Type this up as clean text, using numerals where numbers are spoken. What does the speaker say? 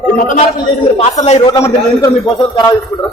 ఈ మత మార్పులు చేసి మీరు పాస్టర్లు అయ్యి రోడ్ల మధ్య ఎందుకు మీ భవిష్యత్తు ఖరాబ్ చేసుకుంటారు?